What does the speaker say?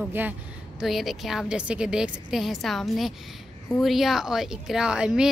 हो गया है। तो ये देखें आप, जैसे कि देख सकते हैं सामने हुरिया और इकरा।